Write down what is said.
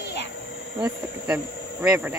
Let's look at the river.